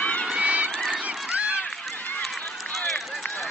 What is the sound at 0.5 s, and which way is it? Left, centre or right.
Goose, right.